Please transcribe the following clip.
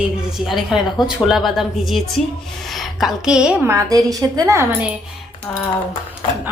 ভিজিয়েছি। আর এখানে দেখো ছোলা বাদাম ভিজিয়েছি। কালকে মাদের ইসেতে না মানে।